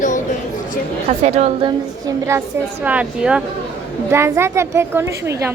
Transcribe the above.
Olduğumuz için. Kafede olduğumuz için biraz ses var diyor. Ben zaten pek konuşmayacağım.